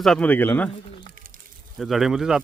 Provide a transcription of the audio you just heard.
आतमध्ये गेलं ना, या झाडेमध्येच आत.